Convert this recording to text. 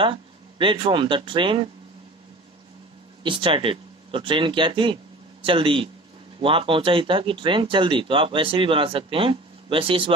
Platform the train started. तो train क्या थी? चल दी। वहां पहुंचा ही था कि ट्रेन चल दी। तो आप ऐसे भी बना सकते हैं। वैसे इस।